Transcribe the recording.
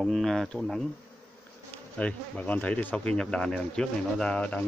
Chỗ nắng. Đây, bà con thấy thì sau khi nhập đàn thì đằng trước này nó ra đang.